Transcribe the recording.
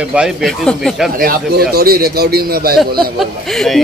भाई बेटी को हमेशा अरे आपको थोड़ी रिकॉर्डिंग में भाई बोलने बोल रहा। नहीं।